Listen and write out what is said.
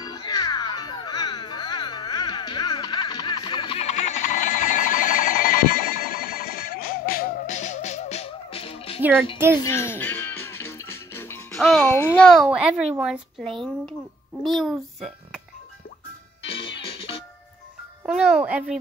You're dizzy. Oh no, everyone's playing music. Oh no, everyone.